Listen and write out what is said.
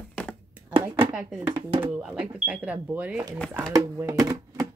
I like the fact that it's blue. I like the fact that I bought it and it's out of the way.